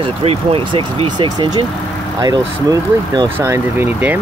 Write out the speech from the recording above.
It's a 3.6 V6 engine, idles smoothly, no signs of any damage.